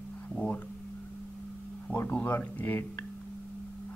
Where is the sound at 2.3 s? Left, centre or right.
Left.